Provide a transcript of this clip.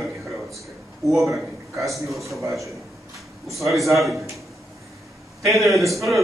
Hrvatske, u obrani, kasnije u oslobađanju. U stvari zavidne. Te 91.